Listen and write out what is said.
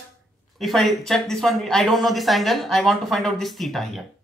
If I check this one, I don't know this angle. I want to find out this theta here.